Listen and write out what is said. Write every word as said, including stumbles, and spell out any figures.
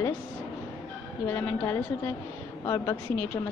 ये वाला मेंटालिस होता है और बक्सीनेटर।